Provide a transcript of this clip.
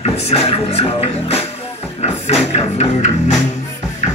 Let's have a talk. I think I've heard enough.